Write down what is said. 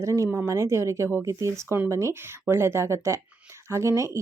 ನಿಮ್ಮ ಮನೆ ದೇವರಿಗೆ ಹೋಗಿ ತೀರಿಸ್ಕೊಂಡು ಬನ್ನಿ, ಒಳ್ಳೆಯದಾಗತ್ತೆ. ಹಾಗೆಯೇ.